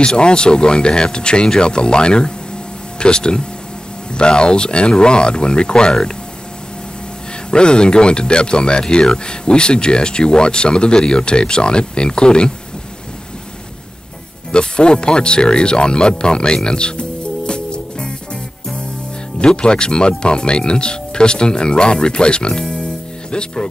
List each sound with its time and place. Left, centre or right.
0.0 s speech: left
7.5 s speech: left
14.5 s speech: left
17.5 s music: left
19.4 s speech: left